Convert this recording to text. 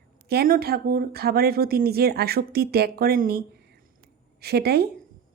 কেন ঠাকুর খাবারের প্রতি নিজের আসক্তি ত্যাগ করেননি সেটাই।